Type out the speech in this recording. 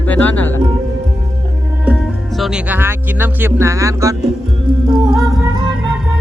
ไปนอนนั่นล่ะ ช่วงนี้ก็หากินน้ำคลิปหน้างานก่อน